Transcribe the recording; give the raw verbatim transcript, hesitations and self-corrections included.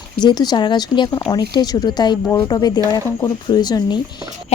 যেহেতু চারা গাছগুলি এখন অনেকটাই ছোটো, তাই বড় টবে দেওয়ার এখন কোনো প্রয়োজন নেই।